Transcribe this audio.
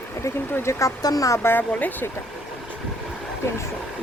এটা কিন্তু ওই যে কাপ্তান না আবায়া বলে সেটা 300।